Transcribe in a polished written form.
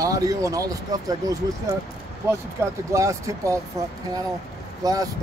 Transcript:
Audio and all the stuff that goes with that. Plus it's got the glass tip out front panel, glass.